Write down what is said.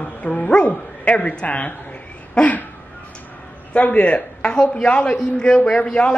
Through every time. So good. I hope y'all are eating good wherever y'all